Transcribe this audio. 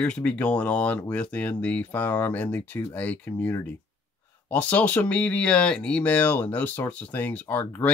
To be going on within the firearm and the 2A community. While social media and email and those sorts of things are great.